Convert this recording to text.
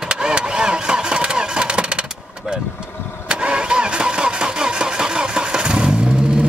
Bello.